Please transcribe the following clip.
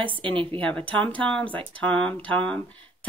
S. And if you have a tom-toms, like tom, tom,